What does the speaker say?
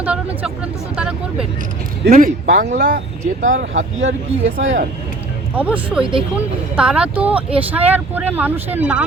ধরনের চক্রান্ত তো তারা করবেন। দিদি, বাংলা জেতার হাতিয়ার কি এসআইআর? অবশ্যই। দেখুন, তারা তো এসআইআর করে মানুষের নাম